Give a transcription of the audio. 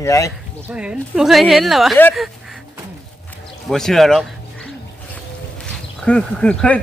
ไง บ่เคยเห็น บ่เคยเห็นเหรอวะ บ่เชื่อหรอก คือเคย